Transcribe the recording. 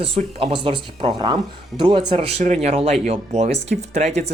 Суть амбасадорських програм, друге — це розширення ролей і обов'язків, третє — це